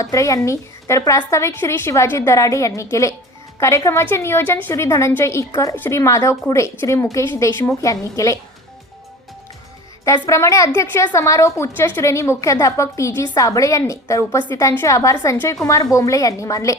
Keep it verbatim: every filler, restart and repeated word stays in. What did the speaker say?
अत्रे यांनी तर प्रास्ताविक श्री शिवाजी दराडे यांनी केले. कार्यक्रमाचे नियोजन श्री धनंजय इक्कर, श्री माधव खुडे, श्री मुकेश देशमुख यांनी केले. त्याचप्रमाणे अध्यक्षीय समारोप उच्च श्रेणी मुख्याध्यापक टी जी साबळे यांनी तर उपस्थितांचे आभार संजय कुमार बोंबले यांनी मानले.